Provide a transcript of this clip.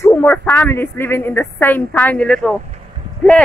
Two more families living in the same tiny little place.